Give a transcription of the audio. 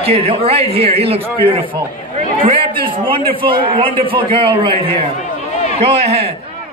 Kid right here, he looks beautiful. Grab this wonderful, wonderful girl right here. Go ahead.